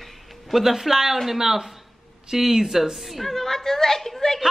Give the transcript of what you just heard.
With a fly on the mouth. Jesus. I was about to say exactly.